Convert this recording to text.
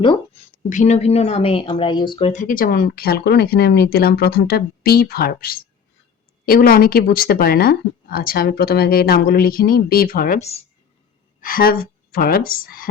ভিন্ন ভিন্ন নামে আমরা ইউজ করে থাকি। যেমন খেয়াল করুন, এখানে আমি দিলাম প্রথমটা বি ভার্বস। এগুলো অনেকে বুঝতে পারে না। আচ্ছা, আমি প্রথমে আগে নামগুলো লিখে নিই। Be verbs, have verbs.